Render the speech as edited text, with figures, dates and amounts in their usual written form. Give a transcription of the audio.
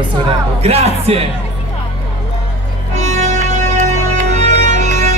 Sto vedendo. Grazie!